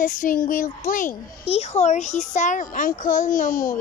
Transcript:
Swing while playing. He hurt his arm and could not move.